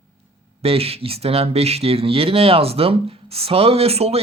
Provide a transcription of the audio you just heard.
5, istenen 5 değerini yerine yazdım. Sağı ve solu